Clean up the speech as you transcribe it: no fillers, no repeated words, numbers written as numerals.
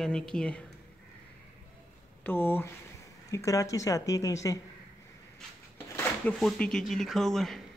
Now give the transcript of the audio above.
की है। तो ये कराची से आती है कहीं से। ये 40 kg लिखा हुआ है।